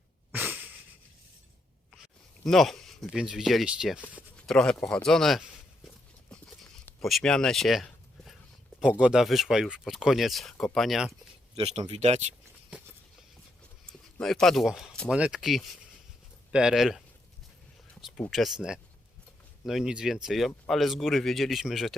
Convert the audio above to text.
No, więc widzieliście, trochę pochodzone, pośmiane się. Pogoda wyszła już pod koniec kopania, zresztą widać. No i padło monetki PRL współczesne. No i nic więcej, ale z góry wiedzieliśmy, że te